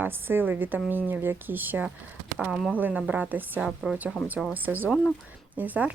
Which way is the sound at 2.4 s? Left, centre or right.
Centre.